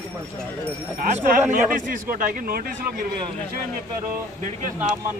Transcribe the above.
కాదు sir, notice తీసుకోవటానికి నోటీసులో మీరు విషయం ఏం చెప్పారు? డెడికేషన్ ఆపమన్నారు.